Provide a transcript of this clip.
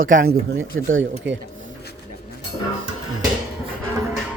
กลางอยู่ตรงนี้ center อยู่โอเค